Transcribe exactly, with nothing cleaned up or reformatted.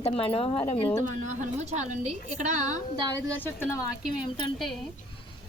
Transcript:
మనోహరము. ఎంత మనోహరము. చాలండి. ఇక్కడ దావీదు గారు చెప్తున్న వాక్యం ఏమిటంటే.